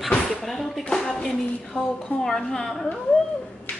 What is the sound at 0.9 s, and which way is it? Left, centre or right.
Speech, left.